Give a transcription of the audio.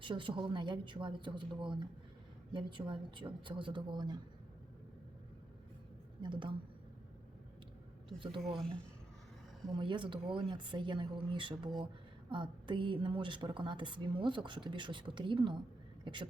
Що головне, я відчуваю від цього задоволення. Я відчуваю від цього задоволення. Я додам тут задоволення. Бо моє задоволення — це є найголовніше, бо ти не можеш переконати свій мозок, що тобі щось потрібно, якщо